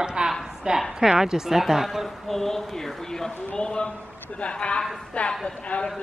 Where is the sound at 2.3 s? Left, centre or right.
Centre; by 5.9 s left.